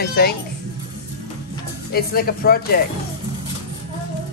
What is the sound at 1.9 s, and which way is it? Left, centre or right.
Speech, left.